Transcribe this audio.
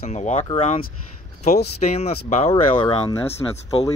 And the walkarounds, full stainless bow rail around this, and it's fully